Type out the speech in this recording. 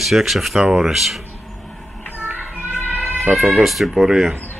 6-7 ώρες. Θα το δω στην πορεία.